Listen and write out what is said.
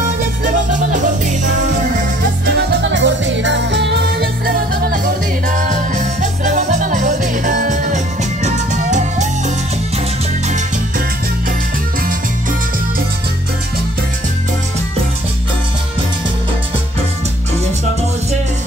Ya se levantaba la cortina, ya se levantaba la cortina, ya se levantaba la cortina, ya se levantaba la cortina. Y esta noche.